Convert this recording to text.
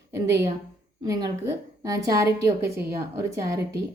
എന്ത് ചെയ്യുക, നിങ്ങൾക്ക് ചാരിറ്റിയൊക്കെ ചെയ്യുക, ഒരു ചാരിറ്റി.